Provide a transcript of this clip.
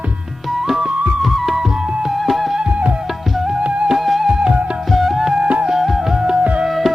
(no speech)